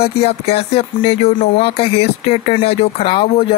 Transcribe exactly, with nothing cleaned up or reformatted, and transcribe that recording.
कि आप कैसे अपने जो नोवा का हेयर स्ट्रेटनर है जो ख़राब हो जाए।